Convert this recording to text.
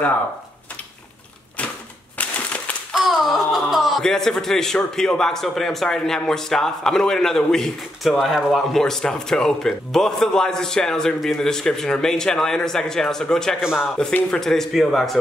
Out. Oh. Okay, that's it for today's short P.O. Box opening. I'm sorry I didn't have more stuff. I'm gonna wait another week till I have a lot more stuff to open. Both of Liza's channels are gonna be in the description, her main channel and her second channel, so go check them out. The theme for today's P.O. Box